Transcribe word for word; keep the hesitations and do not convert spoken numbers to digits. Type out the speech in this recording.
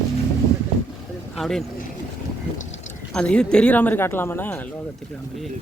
அப்படின்னு அந்த இது தெரிகிற மாதிரி காட்டலாமாண்ணா? லோகோ தெரிகிற மாதிரி.